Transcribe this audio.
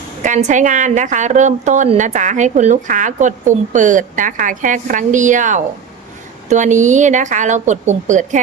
การใช้งานนะคะเริ่มต้นนะจ๊ะให้คุณลูกค้ากดปุ่มเปิดนะคะ แค่ครั้งเดียว ตัวนี้นะคะเรากดปุ่มเปิดแค่